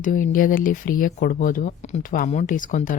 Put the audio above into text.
ಇದು ಇಂಡಿಯಾದಲ್ಲಿ ಫ್ರೀಯಾಗಿ ಕೊಡ್ಬೋದು ಅಥವಾ ಅಮೌಂಟ್ ಇಸ್ಕೊತಾರೆ.